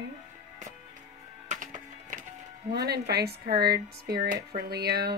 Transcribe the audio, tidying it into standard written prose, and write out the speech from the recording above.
One advice card, Spirit, for Leo.